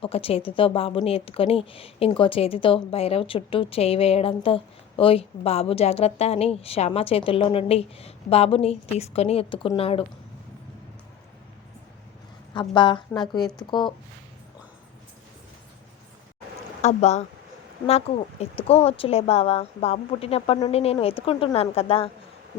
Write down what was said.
ఒక చేతితో బాబుని ఎత్తుకొని ఇంకో చేతితో భైరవ్ చుట్టూ చేయి వేయడంతో ఓయ్ బాబు జాగ్రత్త అని శ్యామ చేతుల్లో నుండి బాబుని తీసుకొని ఎత్తుకున్నాడు. అబ్బా నాకు ఎత్తుకోవచ్చులే బావా! బాబు పుట్టినప్పటి నుండి నేను ఎత్తుకుంటున్నాను కదా!